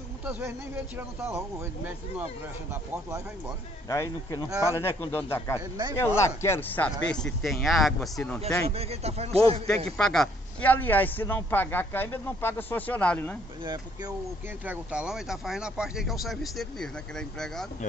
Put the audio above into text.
Muitas vezes nem vê ele tirando o talão, ele mete numa brecha da porta lá e vai embora. Aí não fala, né, com o dono da casa. Eu lá quero saber se tem água, se não tem. O povo tem que pagar. E aliás, se não pagar KM, ele não paga os funcionários, né? É, porque quem entrega o talão, ele está fazendo a parte dele, que é o serviço dele mesmo, né? Que ele é empregado.